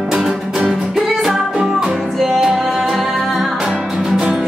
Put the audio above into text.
І забудзе.